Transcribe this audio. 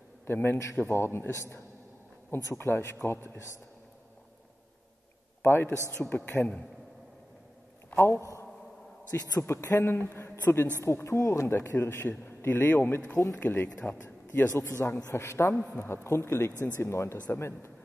der Mensch geworden ist und zugleich Gott ist. Beides zu bekennen. Auch sich zu bekennen zu den Strukturen der Kirche, die Leo mit grundgelegt hat, die er sozusagen verstanden hat. Grundgelegt sind sie im Neuen Testament.